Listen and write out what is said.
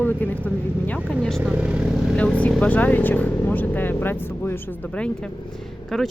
Смаколики ніхто не відміняв, звісно. Для усіх бажаючих можете брати з собою щось добреньке. Коротше,